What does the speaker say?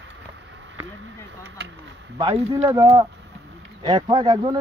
By দিলে দা এক পাক একজনের।